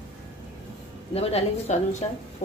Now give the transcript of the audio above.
नमक डालेंगे स्वाद अनुसार।